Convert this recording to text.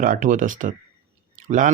आठवत असतात. लहान.